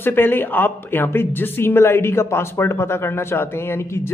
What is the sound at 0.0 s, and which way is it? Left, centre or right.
Speech, left.